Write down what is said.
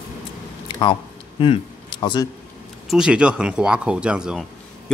好，好吃，猪血就很滑口这样子哦。